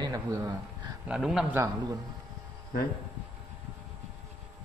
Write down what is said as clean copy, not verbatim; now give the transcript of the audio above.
Là vừa là đúng 5 giờ luôn. Đấy.